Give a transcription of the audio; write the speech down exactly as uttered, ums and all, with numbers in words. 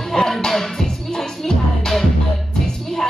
How to duck. Teach me, teach me how to duck, duck. Teach me how.